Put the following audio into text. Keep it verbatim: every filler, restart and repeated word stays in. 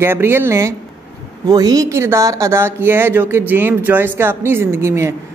Gabriel ने वही किरदार अदा किया है जो कि जेम्स जॉयस का अपनी ज़िंदगी में है।